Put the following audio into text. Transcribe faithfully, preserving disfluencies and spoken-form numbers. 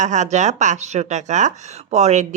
হাজার পাঁচশো টাকা। পরের।